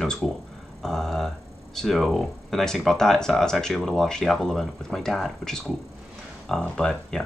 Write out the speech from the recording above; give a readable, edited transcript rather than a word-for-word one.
No school. So the nice thing about that is that I was actually able to watch the Apple event with my dad, which is cool. But yeah.